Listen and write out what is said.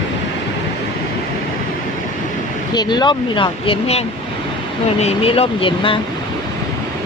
เย็นล่มพี่น้องเย็นแห้ง เมื่อนี้มีลมเย็นมาก